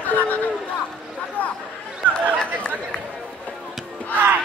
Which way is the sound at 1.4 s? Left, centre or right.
Left.